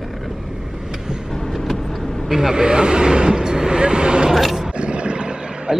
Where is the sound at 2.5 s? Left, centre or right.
Right.